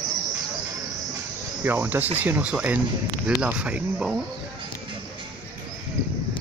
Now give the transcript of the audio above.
Ja, und das ist hier noch so ein wilder Feigenbaum.